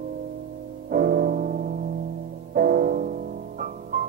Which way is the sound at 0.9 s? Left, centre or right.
Right.